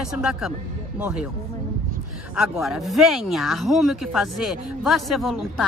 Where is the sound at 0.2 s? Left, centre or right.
Centre.